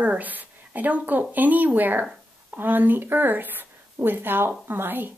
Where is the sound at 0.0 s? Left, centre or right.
Right.